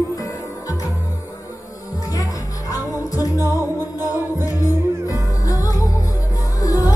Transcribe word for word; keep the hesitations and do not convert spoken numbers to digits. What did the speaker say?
Yeah, I want to know one over you. No, no.